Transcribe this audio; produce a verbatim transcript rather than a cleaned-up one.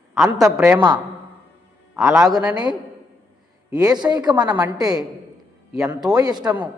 అంత ప్రేమ. అలాగుననే యేసయ్యకు మనమంటే ఎంతో ఇష్టము.